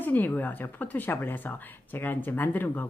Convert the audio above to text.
사진이고요. 제가 포토샵을 해서 제가 이제 만드는 거고.